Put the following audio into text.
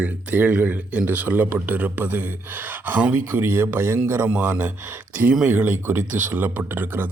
தேள்கள் என்று சொல்லப்பட்டிருப்பது ஆவிக்குரிய பயங்கரமான தீமைகளை குறித்து சொல்லப்பட்டிருக்கிறது.